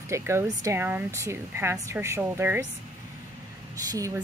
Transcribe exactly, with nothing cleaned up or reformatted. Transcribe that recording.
It goes down to past her shoulders. She was